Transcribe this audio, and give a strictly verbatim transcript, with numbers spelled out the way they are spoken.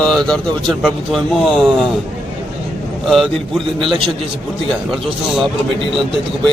తర్వాత వచ్చిన ప్రభుత్వం ఏమో ఆ, దీన్ని పూర్తి నిర్లక్ష్యం చేసి పూర్తిగా వాళ్ళు చూస్తున్న లోపల మెటీరియల్ అంతా ఎత్తుకుపోయి.